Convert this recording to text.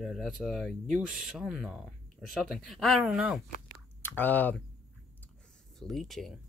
That's a Usana or something. I don't know. Fleeting.